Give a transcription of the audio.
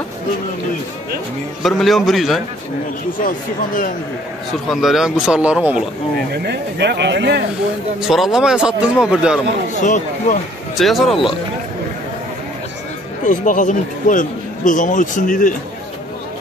1 milyon 100 ha? Gusar Surxondaryo. Surxondaryo gusarlari mi bular? So'rallamay sotdingizmi 1,5? Sotib. Nechaga so'rallar? O'z bahosini tutib qo'yib, bir zamon o'tsin deydi.